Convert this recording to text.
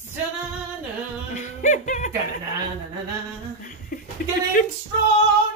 Da-na-na, da-na-na-na-na-na. Getting strong.